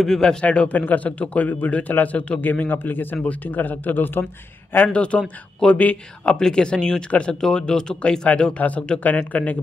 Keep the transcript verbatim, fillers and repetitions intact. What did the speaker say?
भी website open कर सकते हो, कोई भी वीडियो चला सकते हो, gaming application boosting कर सकते हो दोस्तों। एंड दोस्तों कोई भी एप्लीकेशन यूज कर सकते हो दोस्तों, कई फ़ायदे उठा सकते हो कनेक्ट करने के।